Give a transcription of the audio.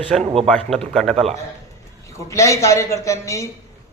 व भाषणातून करण्यात आला. की कुठल्याही कार्यकर्त्यांनी.